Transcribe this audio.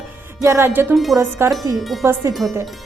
या राज्यातून पुरस्कार्थी उपस्थित होते.